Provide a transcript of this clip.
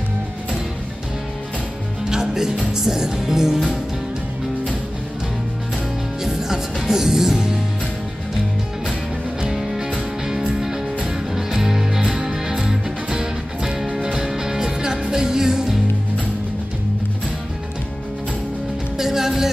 I'd be sad and blue. If not for you. If not for you, baby, I'd